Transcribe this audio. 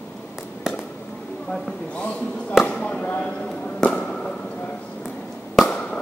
550. Honestly, just ask my ride. Text.